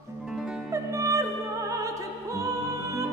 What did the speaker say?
Narrate.